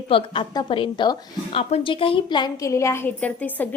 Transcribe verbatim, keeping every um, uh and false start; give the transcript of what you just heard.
दीपक, आतापर्यंत आपण जे काही प्लॅन केलेले आहेत तर ते सगळे.